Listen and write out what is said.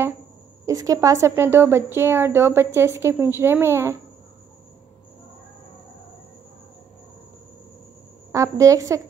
इसके पास अपने दो बच्चे हैं और दो बच्चे इसके पिंजरे में हैं। आप देख सकते।